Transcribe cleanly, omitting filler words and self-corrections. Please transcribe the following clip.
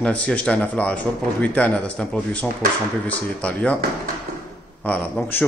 حنا ال siège تاعنا في العاشور، produit تاعنا هذا c'est un produit 100% PVC italien. Voilà، donc شوف.